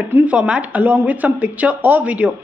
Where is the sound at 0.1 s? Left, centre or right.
Centre.